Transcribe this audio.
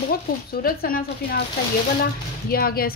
बहुत खूबसूरत सना सफीनाज का ये वाला, ये आ गया।